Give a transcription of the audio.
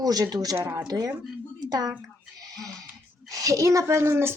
Дуже-дуже радує. Так. І, напевно, в